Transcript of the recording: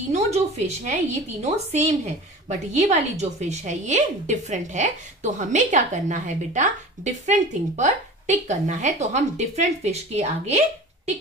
तीनों जो फिश हैं ये तीनों सेम है, बट ये वाली जो फिश है ये डिफरेंट है। तो हमें क्या करना है बेटा, डिफरेंट थिंग पर टिक करना है। तो हम डिफरेंट फिश के आगे टिक।